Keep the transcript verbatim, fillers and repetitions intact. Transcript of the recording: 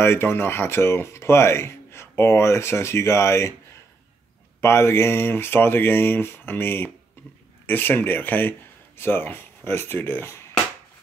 Don't know how to play, or since you guys buy the game, start the game, I mean, it's same day, okay? So let's do this.